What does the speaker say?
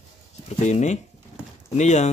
Seperti ini. Ini yang